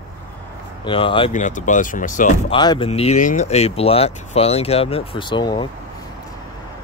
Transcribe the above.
You know, I'm gonna have to buy this for myself. I've been needing a black filing cabinet for so long.